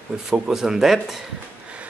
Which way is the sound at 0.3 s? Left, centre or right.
Centre.